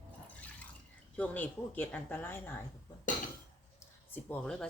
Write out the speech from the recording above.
ช่วงนี้ภูเก็ตอันตรายหลายทุกคน สิบอกเลยว่า